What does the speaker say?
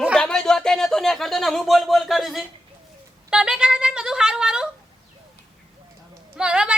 મોઢામાં દોતે નતો ને કરતો ને હું બોલ બોલ કરું છું. તમે કરો ને બધું હારું હારું. મારા.